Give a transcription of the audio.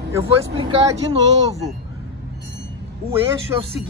Eu vou explicar de novo. O eixo é o seguinte.